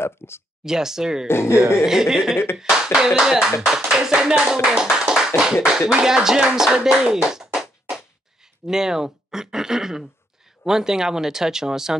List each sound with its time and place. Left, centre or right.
0.0 s speech: left
0.7 s speech: centre
1.2 s speech: left
1.9 s speech: centre
8.6 s speech: centre